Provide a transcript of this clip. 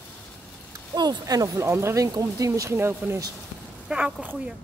Of een andere winkel die misschien open is. Maar ook een goeie.